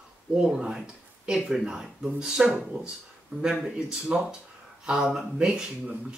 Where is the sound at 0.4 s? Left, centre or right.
Centre.